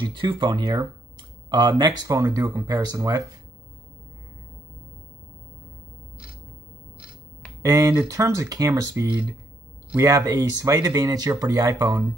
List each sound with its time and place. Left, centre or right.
0.0 s speech: right
7.6 s speech: centre
9.9 s speech: centre